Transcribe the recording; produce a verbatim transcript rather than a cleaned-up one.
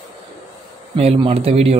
மேலும் அடுத்த வீடியோ.